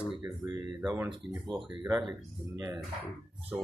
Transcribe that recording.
Как бы довольно-таки неплохо играли, как бы мне все.